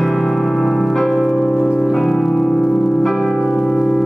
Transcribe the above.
(no speech)